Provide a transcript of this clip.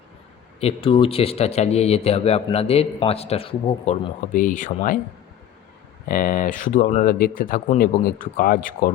একটু চেষ্টা চালিয়ে যেতে হবে আপনাদের। 5টা শুভ কর্ম হবে এই সময়। শুধু আপনারা দেখতে থাকুন এবং একটু কাজ।